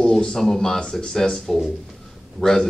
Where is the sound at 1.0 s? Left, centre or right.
Centre.